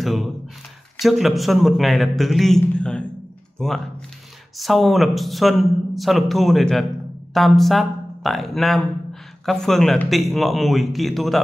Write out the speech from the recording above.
Thứ. Trước lập xuân một ngày là tứ ly. Đấy, đúng không ạ? Sau lập xuân, sau lập thu này là tam sát tại nam, các phương là tỵ, ngọ, mùi, kỵ tu tạo.